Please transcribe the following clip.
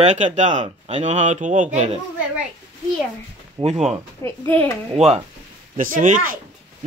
Break it down. I know how to work with it. Then move it right here. Which one? Right there. What? The switch? Light.